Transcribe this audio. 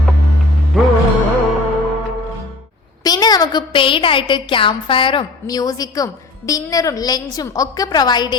പിന്നെ നമുക്ക് പെയ്ഡ് ആയിട്ട് ക്യാമ്പ് ഫയറും മ്യൂസിക്കും ഡിന്നറും ലഞ്ചും ഒക്കെ പ്രൊവൈഡ്.